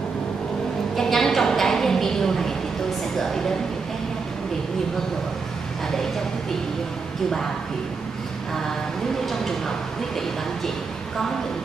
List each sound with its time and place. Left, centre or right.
0.9 s a sound: centre
3.2 s speech: centre
9.2 s speech: centre